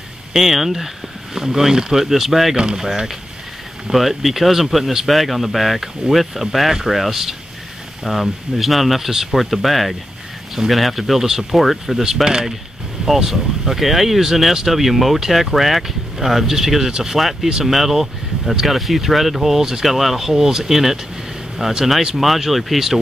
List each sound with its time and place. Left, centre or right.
0.3 s speech: centre
2.5 s speech: right
3.9 s speech: centre